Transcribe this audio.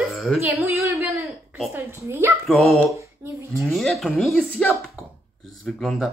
Nie, mój ulubiony krystaliczny jabłko. To Nie widzisz? Nie, to nie jest jabłko. To jest, wygląda.